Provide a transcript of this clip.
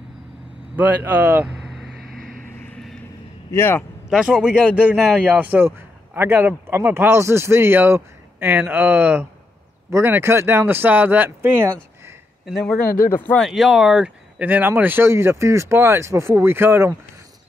But yeah, that's what we got to do now, y'all. So I'm gonna pause this video, and we're gonna cut down the side of that fence, and then we're gonna do the front yard, and then I'm gonna show you the few spots before we cut them.